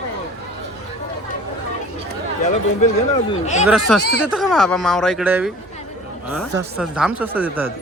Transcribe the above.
याला बोंबील घे ना अजून. जरा स्वस्त देतं का बाबा मावरा इकडे? स्वस्त, जाम स्वस्त देतात.